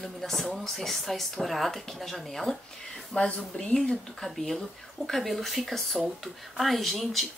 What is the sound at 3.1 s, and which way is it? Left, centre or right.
A woman's voice, centre.